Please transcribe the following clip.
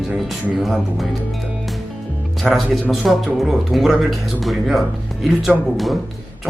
굉장히 중요한 부분이 됩니다. 잘 아시겠지만 수학적으로 동그라미를 계속 그리면 일정 부분.